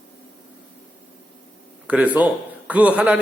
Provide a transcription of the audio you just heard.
그래서 그 하나님